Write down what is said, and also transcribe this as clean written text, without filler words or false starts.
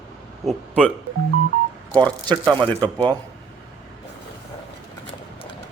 ഉപ്പ് കുറച്ചിട്ടാൽ മതി കേട്ടോ. ഇപ്പോൾ.